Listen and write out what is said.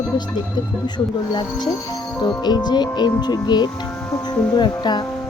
বেশ দেখতে খুবই সুন্দর লাগছে। তো এই যে এন্ট্রি গেট, খুব সুন্দর একটা।